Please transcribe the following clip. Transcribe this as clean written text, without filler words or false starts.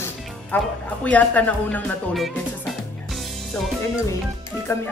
Ako yata na unang natulog kaysa sa kanya. So anyway, di kami